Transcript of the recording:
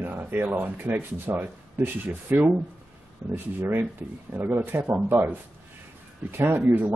Airline connection. So this is your fill and this is your empty, and I've got to tap on both. You can't use a